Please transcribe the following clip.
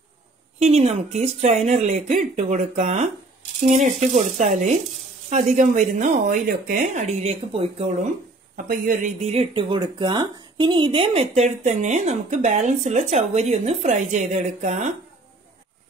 ഇനി നമുക്ക് ഈ സ്ട്രൈനറിലേക്ക് ഇട്ട് കൊടുക്കാം. ഇങ്ങനെ ഇട്ട് കൊടുത്താൽ അധികം വരുന്ന ഓയിലൊക്കെ അടിയിലേക്ക് പോയിക്കോളും. അപ്പൊ ഈ ഒരു രീതിയിൽ ഇട്ട് കൊടുക്കുക. ഇനി ഇതേ മെത്തേഡ് തന്നെ നമുക്ക് ബാലൻസ് ഉള്ള ചവ്വരി ഒന്ന് ഫ്രൈ ചെയ്തെടുക്കാം.